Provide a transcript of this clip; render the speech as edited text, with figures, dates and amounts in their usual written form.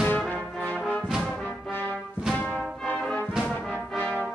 (no speech)